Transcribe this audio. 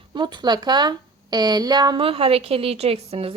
Mutlaka lamı harekeleyeceksiniz.